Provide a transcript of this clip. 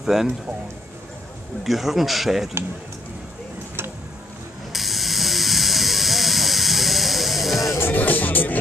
Than Gehirnschäden.